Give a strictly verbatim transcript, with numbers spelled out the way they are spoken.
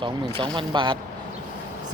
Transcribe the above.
สองหมื่นสองพัน บาท